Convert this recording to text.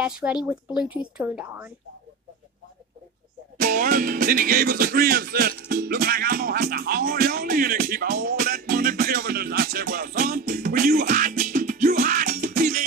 Ready with Bluetooth turned on. Boy, then he gave us a grin and said, look like I'm gonna have to haul y'all in and keep all that money for evidence. I said, well, son, when you hot, you hot. He said,